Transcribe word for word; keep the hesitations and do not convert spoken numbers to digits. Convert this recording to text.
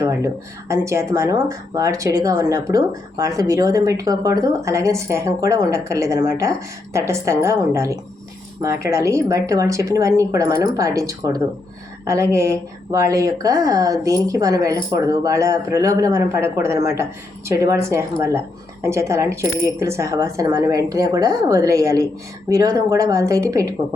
వాళ్ళు. అందుచేత మనం వాడు చెడుగా ఉన్నప్పుడు వాళ్ళతో విరోధం పెట్టుకోకూడదు, అలాగే స్నేహం కూడా ఉండక్కర్లేదనమాట. తటస్థంగా ఉండాలి, మాట్లాడాలి, బట్ వాళ్ళు చెప్పినవన్నీ కూడా మనం పాటించకూడదు. అలాగే వాళ్ళ యొక్క దీనికి మనం వెళ్ళకూడదు, వాళ్ళ ప్రలోభంలో మనం పడకూడదు అనమాట చెడు వాళ్ళ స్నేహం వల్ల. అంచేత అలాంటి చెడు వ్యక్తుల సహవాసాన్ని మనం వెంటనే కూడా వదిలేయాలి. విరోధం కూడా వాళ్ళతో అయితే పెట్టుకోకూడదు.